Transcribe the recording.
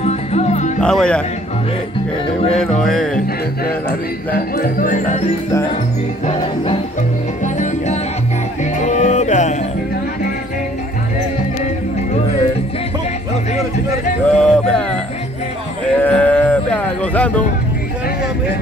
Vamos allá. Qué bueno es. Esta es la risa, esta es la risa. Bueno, señores, señores. Gozando.